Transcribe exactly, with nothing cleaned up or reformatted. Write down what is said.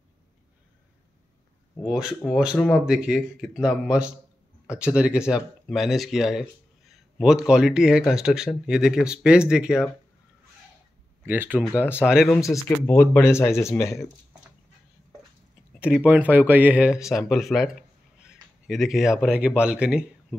Wash washroom आप देखिए कितना मस्त अच्छे तरीके से आप मैनेज किया है, बहुत क्वालिटी है कंस्ट्रक्शन। ये देखिए स्पेस देखिए आप गेस्ट रूम का, सारे रूम्स इसके बहुत बड़े साइजेस में है। Three point five का ये है सैम्पल फ्लैट। ये देखिए यहाँ पर है कि बालकनी।